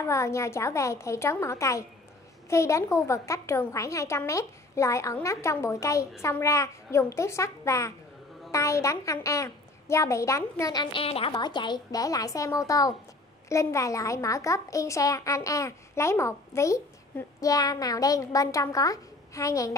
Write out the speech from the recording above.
Vờ nhờ trở về thị trấn Mỏ Cày. Khi đến khu vực cách trường khoảng 200 m, Lợi ẩn nấp trong bụi cây, xông ra, dùng tuyếp sắt và tay đánh anh A. Do bị đánh nên anh A đã bỏ chạy, để lại xe mô tô. Linh và Lợi mở cốp yên xe anh A, lấy một ví da màu đen, bên trong có 2.000.